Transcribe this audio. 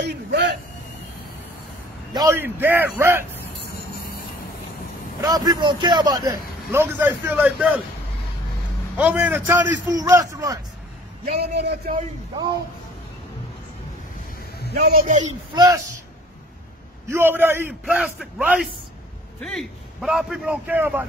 Eating rat? Y'all eating dead rats? But our people don't care about that. Long as they feel their belly. Over in the Chinese food restaurants. Y'all don't know that y'all eating dogs? Y'all over there eating flesh? You over there eating plastic rice? Teach. But our people don't care about